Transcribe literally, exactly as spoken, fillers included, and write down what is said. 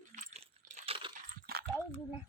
Kay di na.